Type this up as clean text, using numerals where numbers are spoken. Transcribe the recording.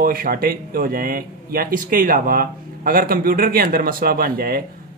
Shortage हो जाएँ या इसके अलावा अगर कंप्यूटर के अंदर मसला बन जाए।